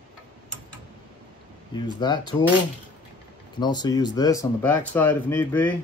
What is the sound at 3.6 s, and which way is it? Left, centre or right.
Speech, centre.